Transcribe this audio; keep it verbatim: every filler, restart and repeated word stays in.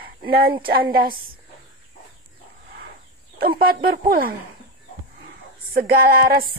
Nan candas, tempat berpulang segala resah.